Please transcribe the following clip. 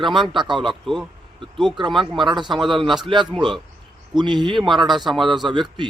क्रमांक टाकावा लागतो, तर तो क्रमांक मराठा समाजाला नसल्याचमुळं कुणीही मराठा समाजाचा व्यक्ती.